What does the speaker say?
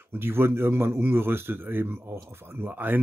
Und die wurden irgendwann umgerüstet eben auch auf nur ein.